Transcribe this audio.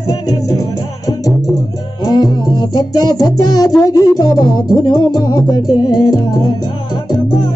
सच्चा सच्चा जोगी बाबा धुन्यो मा बटेना।